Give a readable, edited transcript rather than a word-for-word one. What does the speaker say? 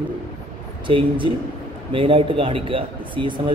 Change മെയിനായിട്ട് കാണിക്കുക seasonal.